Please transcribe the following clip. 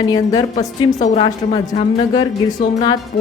અંદર પશ્ચિમ સૌરાષ્ટ્રમાં જામનગર, ગીર સોમનાથ.